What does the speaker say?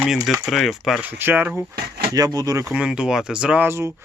D3 в першу чергу. Я буду рекомендувати зразу.